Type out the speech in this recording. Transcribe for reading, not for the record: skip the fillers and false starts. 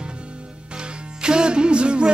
Curtains of